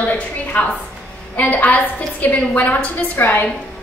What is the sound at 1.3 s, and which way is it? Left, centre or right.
A woman's voice, left.